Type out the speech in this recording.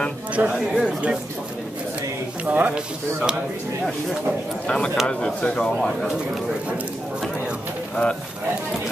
Sure. Alright. Kamikaze took all my.